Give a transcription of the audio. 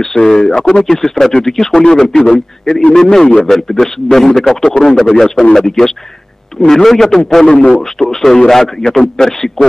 Ακόμα και στη στρατιωτική σχολή Ευελπίδων, είναι νέοι Ευέλπιδες, μπαίνουν 18 χρόνων τα παιδιά στις πανελλαδικές. Μιλώ για τον πόλεμο στο Ιράκ, για τον Περσικό.